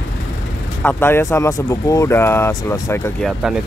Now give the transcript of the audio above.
Ataya sama Sebuku udah selesai kegiatan. Itu.